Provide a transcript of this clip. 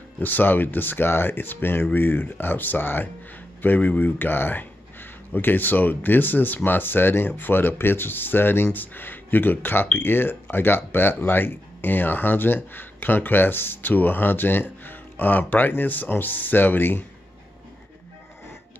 Sorry, this guy is being rude outside. Very rude guy. Okay, so this is my setting for the picture settings. You could copy it. I got backlight and 100, contrast to 100, brightness on 70.